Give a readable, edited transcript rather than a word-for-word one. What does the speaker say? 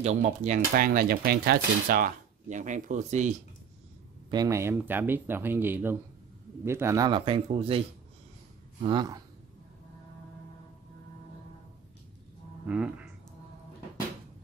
Dụng một dàn phan là dàn phan khá xịn sò, dàn phan Fuji. Phan này em chả biết là phan gì luôn, biết là nó là phan Fuji. Đó. Ừ.